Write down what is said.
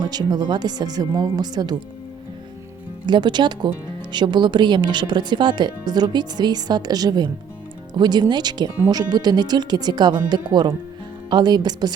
Чим милуватися в зимовому саду. Для початку, щоб було приємніше працювати, зробіть свій сад живим. Годівнички можуть бути не тільки цікавим декором, але й безпосередньо.